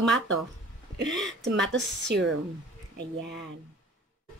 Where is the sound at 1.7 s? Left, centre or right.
Right.